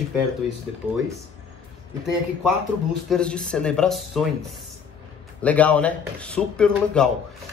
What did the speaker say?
De perto isso depois. E tem aqui 4 boosters de celebrações. Legal, né? Super legal.